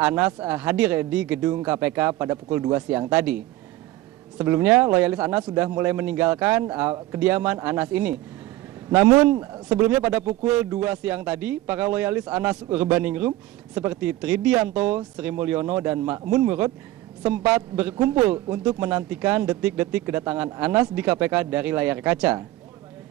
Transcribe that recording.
Anas hadir di gedung KPK pada pukul 2 siang tadi. Sebelumnya, loyalis Anas sudah mulai meninggalkan kediaman Anas ini. Namun sebelumnya pada pukul 2 siang tadi, para loyalis Anas Urbaningrum seperti Tridianto, Sri Mulyono, dan Makmun Murod sempat berkumpul untuk menantikan detik-detik kedatangan Anas di KPK dari layar kaca.